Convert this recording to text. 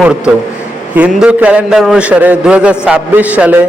মুহূর্ত। হিন্দু ক্যালেন্ডার অনুসারে 2026 সালে।